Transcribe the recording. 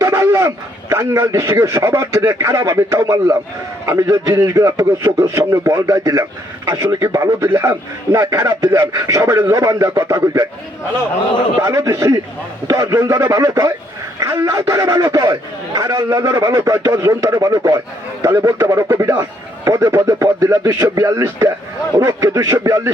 মানলাম, টাঙ্গাইল ডিস্ট্রিক্টের সবার থেকে খারাপ আমি তাও মানলাম। আমি যে জিনিসগুলো আপনাকে চোখের সামনে বলটাই দিলাম, আসলে কি ভালো দিলাম না খারাপ দিলাম? সবাই জবান দেওয়া কথা কইবেন। ভালো দিছি, 10 জন যারা ভালো কয় আল্লাহ তারা ভালো কয়, আর আল্লাহ যারা ভালো কয় 10 জন তারা ভালো কয়। তাহলে বলতে পারো কবিরাজ পদে পদে পদ দিলা 242টা রোগকে 242।